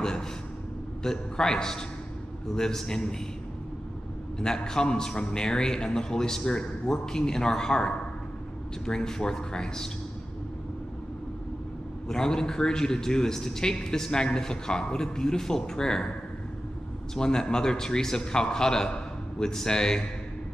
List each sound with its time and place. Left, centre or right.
0.0 s a man's voice: centre
4.4 s a man's voice: centre
12.1 s a man's voice: centre
17.1 s a man's voice: centre